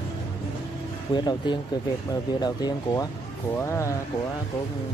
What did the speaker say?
Việc đầu tiên của.